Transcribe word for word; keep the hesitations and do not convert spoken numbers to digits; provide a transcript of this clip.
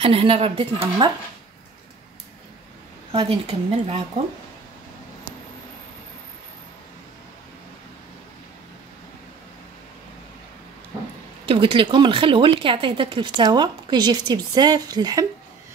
أنا هنا راه بديت نعمر، غادي نكمل معاكم. كيف قلت لكم الخل هو اللي كيعطيه داك الفتاوه وكيجي فتي بزاف اللحم.